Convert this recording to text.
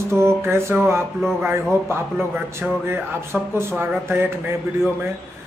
दोस्तों कैसे हो आप लोग? I hope आप लोग अच्छे होंगे। आप सबको स्वागत है एक नए वीडियो में।